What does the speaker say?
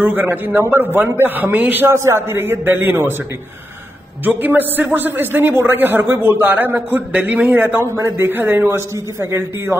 करना चाहिए। नंबर 1 पे हमेशा से आती रही है दिल्ली यूनिवर्सिटी, जो कि मैं सिर्फ और सिर्फ इसलिए नहीं बोल रहा कि हर कोई बोलता आ रहा है, मैं खुद दिल्ली में ही रहता हूं, मैंने देखा है दिल्ली यूनिवर्सिटी की फैकल्टी, वहां।